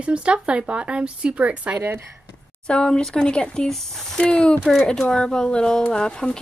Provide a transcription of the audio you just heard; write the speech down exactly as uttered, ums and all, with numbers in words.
Some stuff that I bought. I'm super excited. So I'm just going to get these super adorable little uh, pumpkin.